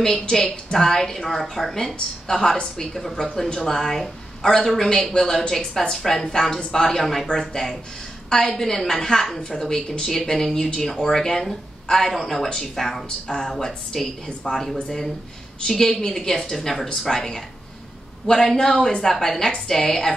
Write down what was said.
Roommate Jake died in our apartment, the hottest week of a Brooklyn July. Our other roommate, Willow, Jake's best friend, found his body on my birthday. I had been in Manhattan for the week and she had been in Eugene, Oregon. I don't know what she found, what state his body was in. She gave me the gift of never describing it. What I know is that by the next day,